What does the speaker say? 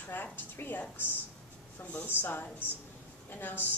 Subtract 3x from both sides, and now